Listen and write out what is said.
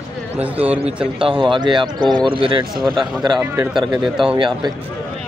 मज़ीद और भी चलता हूँ आगे, आपको और भी रेट्स वगैरह अपडेट करके देता हूँ यहाँ पे।